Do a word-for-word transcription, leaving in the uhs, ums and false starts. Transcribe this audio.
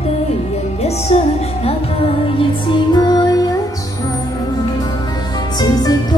對人一生，哪怕熱熾愛一場，潮汐。